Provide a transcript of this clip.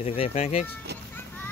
You think they have pancakes?